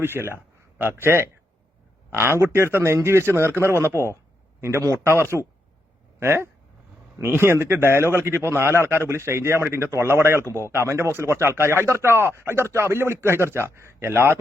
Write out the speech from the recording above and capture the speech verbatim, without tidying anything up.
വിഷയമല്ല. പക്ഷേ ആൺകുട്ടി ഒരുത്ത നെഞ്ചി വെച്ച് നേർക്കുന്നവർ വന്നപ്പോ നിന്റെ മുട്ട വർഷു. ഏ നീ എന്നിട്ട് ഡയലോഗ് കളിക്കിട്ട് ഇപ്പോ നാലാൾക്കാർ വിളി ഷൈൻ ചെയ്യാൻ വേണ്ടിട്ട് നിന്റെ തൊള്ളവട കേൾക്കുമ്പോ കമന്റ് ബോക്സിൽ കുറച്ച് ആൾക്കാർ ഹൈദർച്ചാ ഹൈദർച്ചാ വെല്ലുവിളിക്ക് ഹൈദർച്ചാ എല്ലാവർക്കും.